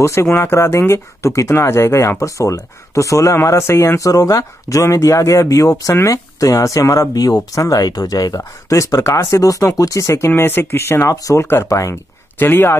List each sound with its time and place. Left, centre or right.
0.0 s speech: left
4.0 s speech: left
12.4 s speech: left